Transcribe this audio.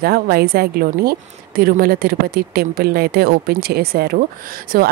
వైజాగ్లోని తిరుమల తిరుపతి టెంపుల్ని అయితే ఓపెన్ చేశారు. సో.